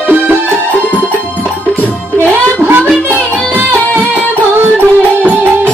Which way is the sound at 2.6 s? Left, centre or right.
Right.